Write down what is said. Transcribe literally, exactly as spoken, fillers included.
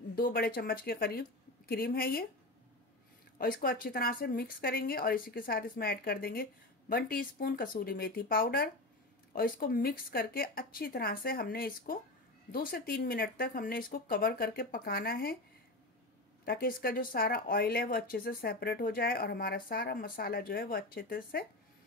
दो बड़े चम्मच के करीब क्रीम है ये। और इसको अच्छी तरह से मिक्स करेंगे और इसी के साथ इसमें ऐड कर देंगे वन टीस्पून कसूरी मेथी पाउडर। और इसको मिक्स करके अच्छी तरह से हमने इसको दो से तीन मिनट तक हमने इसको कवर करके पकाना है, ताकि इसका जो सारा ऑयल है वो अच्छे से सेपरेट हो जाए और हमारा सारा मसाला जो है वो अच्छे से।